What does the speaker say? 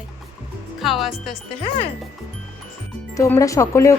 খাও আস্তে আস্তে। হ্যাঁ, তোমরা সকলে।